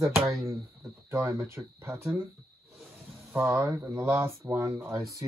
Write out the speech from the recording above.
Vein, the diametric pattern, 5, and the last one I assume.